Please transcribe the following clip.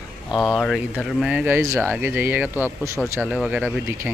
और इधर में गाइज आगे जाइएगा तो आपको शौचालय वगैरह भी दिखेंगे।